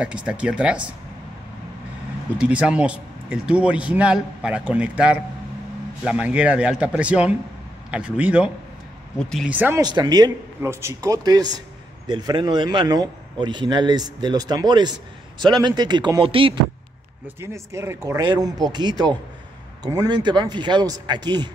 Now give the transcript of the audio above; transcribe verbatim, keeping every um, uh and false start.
Que está aquí atrás. Utilizamos el tubo original para conectar la manguera de alta presión al fluido. Utilizamos también los chicotes del freno de mano originales de los tambores. Solamente que como tip los tienes que recorrer un poquito. Comúnmente van fijados aquí.